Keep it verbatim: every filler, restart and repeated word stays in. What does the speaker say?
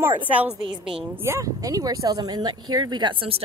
Walmart sells these beans. Yeah, anywhere sells them. And look, here we got some stuff.